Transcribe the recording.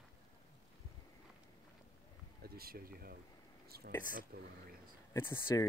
That just shows you how strong the uphill memory is. It's a serious.